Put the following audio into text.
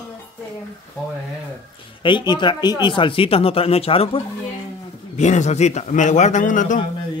Ey, y salsitas no echaron, pues? Vienen salsitas. ¿Me guardan unas dos?